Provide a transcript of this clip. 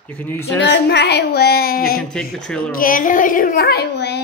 You can use this. Get out of my way. You can take the trailer off. Get out of my way.